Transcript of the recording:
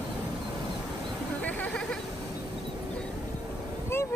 Hey.